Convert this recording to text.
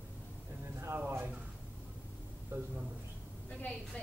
And then highlight those numbers. Okay, but